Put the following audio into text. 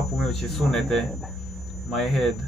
Capul meu, ce sunete. My head.